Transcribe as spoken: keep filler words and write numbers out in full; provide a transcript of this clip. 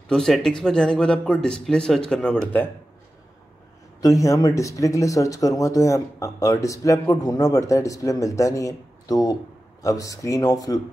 तो सेटिंग्स में जाने के बाद आपको डिस्प्ले सर्च करना पड़ता है। तो यहाँ मैं डिस्प्ले के लिए सर्च करूँगा तो यहाँ डिस्प्ले आपको ढूंढना पड़ता है, डिस्प्ले मिलता नहीं है। तो अब स्क्रीन ऑफ।